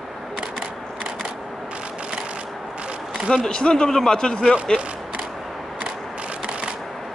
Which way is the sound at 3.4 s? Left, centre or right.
Left.